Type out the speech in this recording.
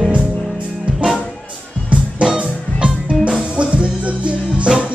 When things are getting